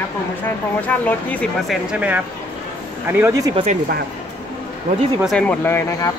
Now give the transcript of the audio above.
โปรโมชั่นลด 20%ใช่ไหมครับ อันนี้ลด 20%อยู่ป่ะครับ ลด 20%หมดเลยนะครับ